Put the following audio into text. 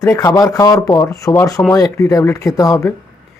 খাবার খাওয়ার পর শোবার সময় একটি ট্যাবলেট খেতে হবে।